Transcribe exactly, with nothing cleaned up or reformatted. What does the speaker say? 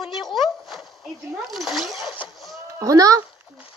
Niro? Et demain, vous venez? Ronan?